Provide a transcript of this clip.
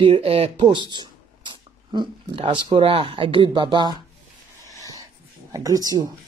The post. Diaspora, I greet Baba. I greet you.